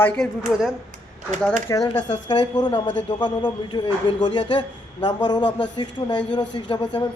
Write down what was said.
বাইকের ভিডিও দেন। তো দাদার চ্যানেলটা সাবস্ক্রাইব করুন। আমাদের দোকান হলো বেলগলিয়াতে, নাম্বার হলো আপনার 6290677।